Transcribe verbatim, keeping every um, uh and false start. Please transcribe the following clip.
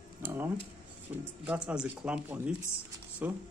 Now, so that has a clamp on it. So.